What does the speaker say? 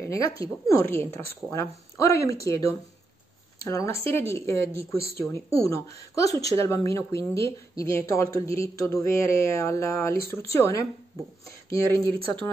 Negativo, non rientra a scuola. Ora io mi chiedo, allora, una serie di questioni. Uno, cosa succede al bambino quindi? Gli viene tolto il diritto dovere all'istruzione? Boh. Viene reindirizzato.